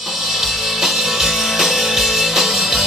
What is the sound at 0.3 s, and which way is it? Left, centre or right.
Music, centre.